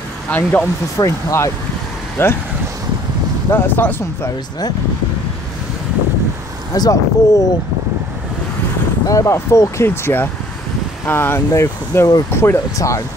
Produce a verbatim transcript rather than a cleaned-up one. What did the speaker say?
and got them for free. Like, yeah, that's, that's unfair, isn't it? There's about four, there were about four kids, yeah, and they, they were a quid at the time.